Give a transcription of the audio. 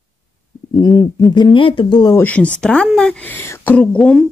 Для меня это было очень странно. Кругом.